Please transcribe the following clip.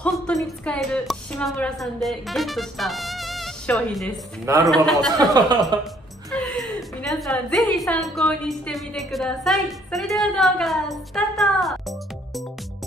本当に使えるしまむらさんでゲットした商品です。なるほど。皆さんぜひ参考にしてみてください。それでは動画スタート。